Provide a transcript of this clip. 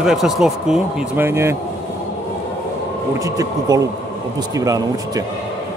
To je přeslovku, nicméně určitě Kukolu opustí bránu, určitě.